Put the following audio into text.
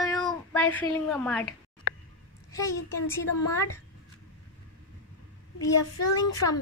You by filling the mud. Here you can see the mud. We are filling from